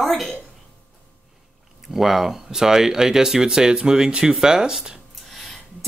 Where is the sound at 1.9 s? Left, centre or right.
Centre.